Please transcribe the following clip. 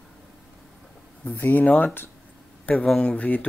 V0 এবং V2।